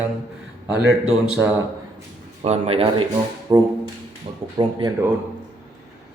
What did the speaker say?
Alert doon sa may-ari, no? Prompt. Magpo-prompt yan doon.